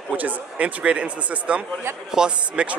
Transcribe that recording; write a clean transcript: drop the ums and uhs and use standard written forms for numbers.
Which is integrated into the system, plus mixed